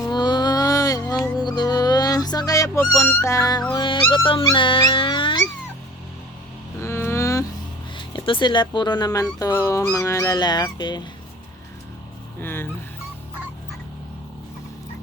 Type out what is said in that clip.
Uy, saan kaya pupunta? Uy, gutom na. Ito sila, puro naman to mga lalaki. Yan.